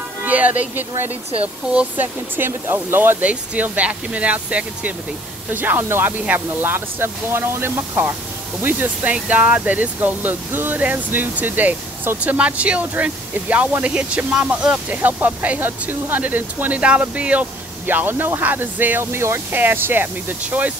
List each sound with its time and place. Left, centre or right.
0.2 s speech: right
2.0 s speech: right
19.1 s speech: right
19.5 s speech: right